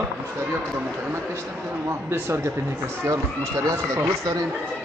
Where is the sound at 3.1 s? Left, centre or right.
Right.